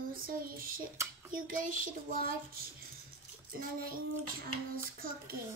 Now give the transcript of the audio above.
So you guys should watch Nana Emu Channel's cooking.